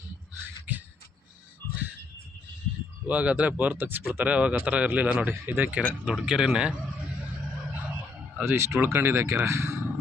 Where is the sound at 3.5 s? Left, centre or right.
Right.